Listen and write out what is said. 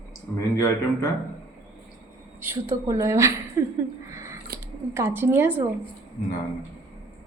Main যে আইটেমটা। সুতো খোলো এবার। কাছে নিয়ে আসবো? না না।